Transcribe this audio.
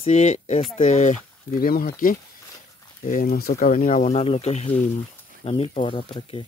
Sí, vivimos aquí. Nos toca venir a abonar lo que es la milpa, ¿verdad? Para que